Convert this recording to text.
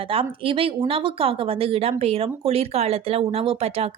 இவை உணவுக்காக வந்து இடம்பெயரும். குளிர்காலத்தில் உணவு பற்றாக்குறை.